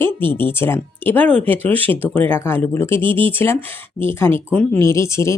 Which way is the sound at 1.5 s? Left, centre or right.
Right.